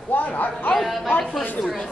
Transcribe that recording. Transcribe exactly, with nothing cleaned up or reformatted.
Why not? I, I personally would.